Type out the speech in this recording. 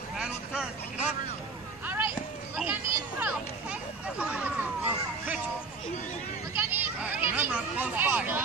Madeline, turn. Pick it up. All right, look at me and throw. Pitch. Look at me. All right, remember, I'm close by.